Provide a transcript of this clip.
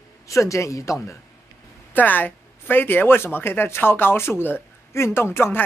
瞬间移动的。再来，飞碟为什么可以在超高速的运动状态？